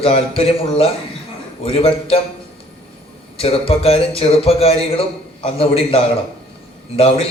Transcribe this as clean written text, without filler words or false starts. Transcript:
താല്പര്യമുള്ള ഒരു പറ്റം ചെറുപ്പക്കാരും ചെറുപ്പക്കാരികളും അന്ന് ഇവിടെ ഉണ്ടാകണം. ഉണ്ടാവണില്ല.